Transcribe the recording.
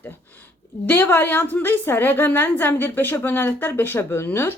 D variantında isə rəqəmlərin cəmidir 5-ə bölünən ədədlər 5-ə bölünür.